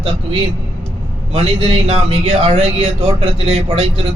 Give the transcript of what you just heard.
தக்வீம். மனிதனை நாம் மிக அழகிய தோற்றத்திலே படைத்திருக்கிறோம்.